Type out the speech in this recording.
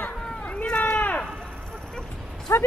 국민아!